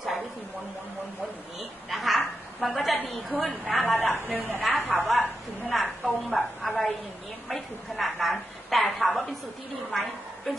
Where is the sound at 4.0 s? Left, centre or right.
Left.